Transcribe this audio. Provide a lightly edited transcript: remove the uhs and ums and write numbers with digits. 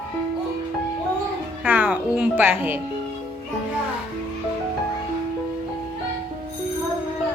हा, उंप आहे.